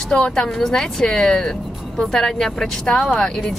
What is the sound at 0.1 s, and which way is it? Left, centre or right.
Speech, centre.